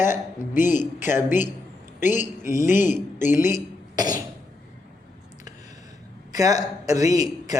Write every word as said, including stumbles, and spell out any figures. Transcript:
B கபி, இ லி இலி, க ரி.